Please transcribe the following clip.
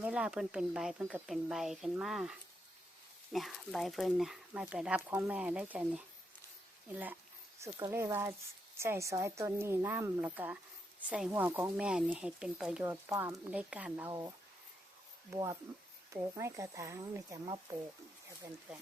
เวลาเพิ่นเป็นใบเพิ่นก็เป็นใบขึ้นมา เนี่ยใบเพิ่นเนี่ยไม้ประดับของแม่ได้จ้ะนี่ นี่แหละสุก็เลยว่าใช้สอยต้นนี้นำแล้วก็ใส่หัวของแม่นี่ให้เป็นประโยชน์พร้อมด้วยการเอา บวบปลูกในกระถางนี่จะมาปลูกจะเพื่อนๆ